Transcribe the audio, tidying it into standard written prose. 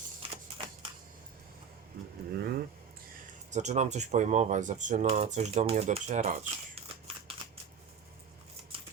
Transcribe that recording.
Zaczynam coś pojmować, zaczyna coś do mnie docierać.